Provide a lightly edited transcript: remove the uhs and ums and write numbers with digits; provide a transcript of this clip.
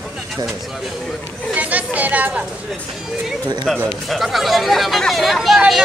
Toyagala.